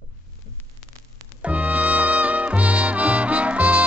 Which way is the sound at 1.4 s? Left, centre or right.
Right.